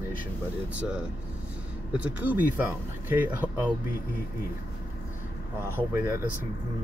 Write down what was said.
But it's a Koobee phone, Koobee. Hopefully that doesn't